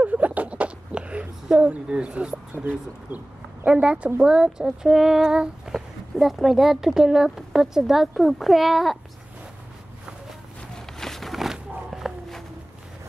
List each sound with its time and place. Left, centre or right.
0.0 s a sound: right
2.5 s speech: right
3.6 s speech: centre
11.0 s walk: centre